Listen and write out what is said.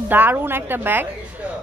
দারুণ একটা ব্যাগ।